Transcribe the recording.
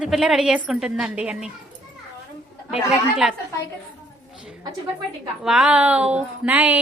పిల్ల రెడీ చేసుకుంటుందండి అన్ని decoration cloth. Wow, nice.